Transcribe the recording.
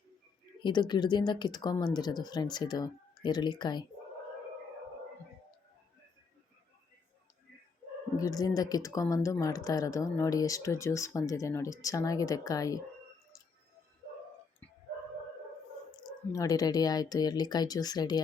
ಇದು ಗಿಡದಿಂದ ಕಿತ್ಕೊಂಬಂದಿರೋದು ಫ್ರೆಂಡ್ಸ್, ಇದು ಎರಳಿಕಾಯಿ ಗಿಡದಿಂದ ಕಿತ್ಕೊಂಬಂದು ಮಾಡ್ತಾ ಇರೋದು. ನೋಡಿ ಎಷ್ಟು ಜ್ಯೂಸ್ ಬಂದಿದೆ ನೋಡಿ, ಚೆನ್ನಾಗಿದೆ ಕಾಯಿ. ನೋಡಿ ರೆಡಿ ಆಯಿತು, ಎರಳಿಕಾಯಿ ಜ್ಯೂಸ್ ರೆಡಿ.